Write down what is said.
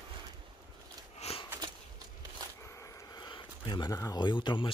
Wait a minute, that oil drum was.